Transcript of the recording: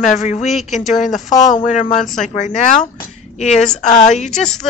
Every week, and during the fall and winter months like right now, is you just